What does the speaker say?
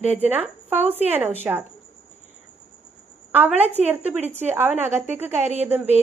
രചന ഫൗസിയ നൗഷാദ്. അവളെ ചേർത്ത് പിടിച്ച് അവൻ അകത്തേക്ക് കയറിയതും.